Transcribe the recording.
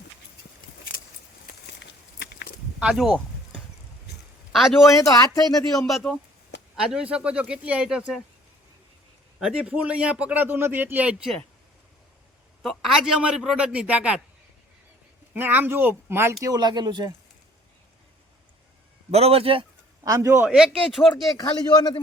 આ જુઓ, આ જુઓ, અહીંયા તો હાથ થઈ નથી અંબાતો. આ જોઈ શકો છો કેટલી હાઈટ હશે. હજી ફૂલ અહીંયા પકડાતું નથી એટલી હાઈટ છે. તો આ છે અમારી પ્રોડક્ટની તાકાત. ને આમ જુઓ, માલ કેવું લાગેલું છે, બરોબર છે? આમ જુઓ, એકેય છોડ કે ખાલી જોવા નથી.